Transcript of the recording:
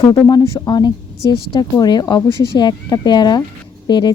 ছোট মানুষ অনেক চেষ্টা করে অবশেষে একটা পেয়ারা পেরে।